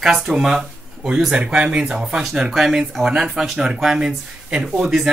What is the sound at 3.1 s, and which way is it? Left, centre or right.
Speech, centre.